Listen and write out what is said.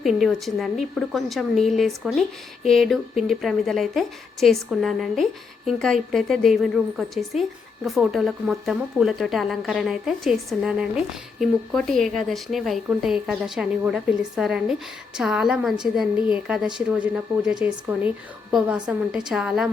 పిండి వచ్చిందండి. ఇప్పుడు కొంచెం నీళ్ళు వేసుకొని 7 పిండి ప్రమిదలు అయితే చేసుకున్నానండి. ఇంకా ఇప్పుడైతే దేవుని రూమ్కి వచ్చేసి ఇంకా ఫోటోలకు మొత్తము పూలతోటి అలంకరణ అయితే చేస్తున్నానండి. ఈ ముక్కోటి ఏకాదశిని వైకుంఠ ఏకాదశి అని కూడా పిలుస్తారండి. చాలా మంచిదండి. ఏకాదశి రోజున పూజ చేసుకొని ఉపవాసం ఉంటే చాలా.